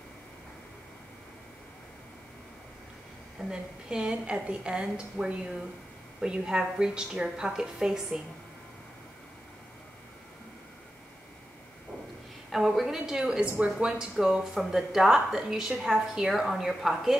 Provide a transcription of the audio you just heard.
And then pin at the end where you have reached your pocket facing. And what we're going to do is we're going to go from the dot that you should have here on your pocket.